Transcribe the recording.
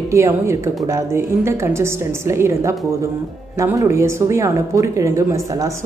கெட்டியாகவும் இருக்கக்கூடாது. இந்த கன்சிஸ்டன்சியில் இருந்தால் போதும். நம்மளுடைய சுவையான பூரிக்கிழங்கு மசாலா.